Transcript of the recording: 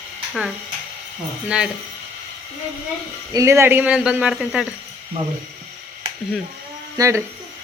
ಹಾಂ, ನಡ್ರಿ. ಇಲ್ಲಿದ ಅಡುಗೆ ಮನೆ ಬಂದ್ ಮಾಡ್ತೀನಿ ತಡ್ರಿ. ಮಾಡ್ಬಿಡಿ. ಹ್ಞೂ, ನಡ್ರಿ.